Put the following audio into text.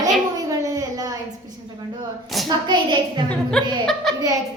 ಹಳೆ ಮೂವಿಗಳೆಲ್ಲ ಇನ್ಸ್ಪಿರೇಷನ್ ತಗೊಂಡು ಪಕ್ಕ ಇದೇ ಆಯ್ತದೆ ಮುಂದೆ, ಇದೇ ಆಯ್ತದೆ.